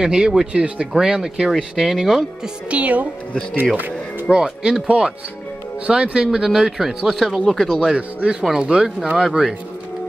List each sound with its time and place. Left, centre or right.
0.0 s speech: centre
0.5 s speech: right
0.9 s speech: centre
2.7 s speech: right
4.3 s speech: centre
7.9 s speech: centre